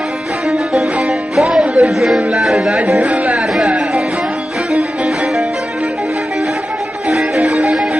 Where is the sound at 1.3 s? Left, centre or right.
Centre.